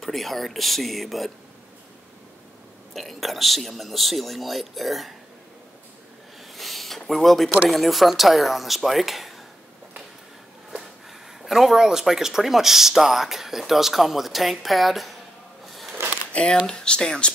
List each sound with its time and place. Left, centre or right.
0.0 s speech: centre
2.9 s speech: centre
6.5 s a sound: centre
7.1 s speech: centre
11.4 s speech: centre
15.6 s a sound: centre
16.3 s speech: centre